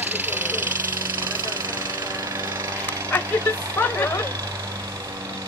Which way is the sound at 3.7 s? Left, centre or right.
Left.